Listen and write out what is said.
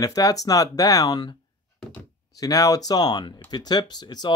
And if that's not down, see, now it's on. If it tips, it's